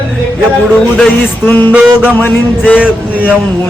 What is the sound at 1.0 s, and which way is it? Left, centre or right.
Music, centre.